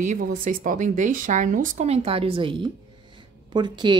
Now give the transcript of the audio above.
Vocês podem deixar nos comentários aí, porque